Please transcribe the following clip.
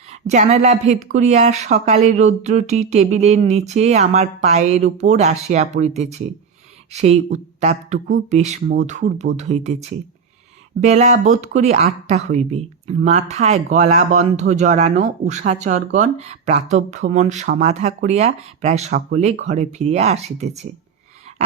জানালা ভেদ করিয়া সকালের রৌদ্রটি টেবিলের নিচে আমার পায়ের উপর আসিয়া পড়িতেছে। সেই উত্তাপটুকু বেশ মধুর বোধ হইতেছে। বেলা বোধ করি 8টা হইবে। মাথায় গলা বন্ধ জড়ানো উষাচরগণ প্রাতঃভ্রমণ সমাধা করিয়া প্রায় সকলে ঘরে ফিরিয়া আসিতেছে।